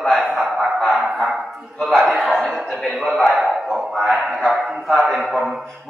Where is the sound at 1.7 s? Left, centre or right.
Centre.